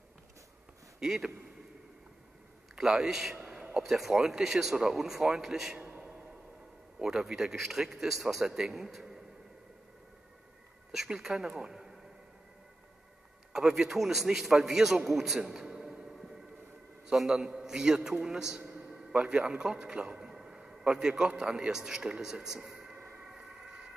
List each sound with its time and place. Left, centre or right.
0.9 s speech: centre
2.7 s a man's voice: centre
3.3 s a sound: centre
3.8 s a man's voice: centre
5.8 s a sound: right
7.0 s a man's voice: centre
11.1 s a man's voice: centre
13.5 s a man's voice: centre
17.1 s a man's voice: centre
23.2 s a sound: centre